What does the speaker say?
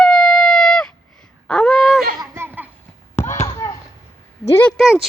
Ama direkten.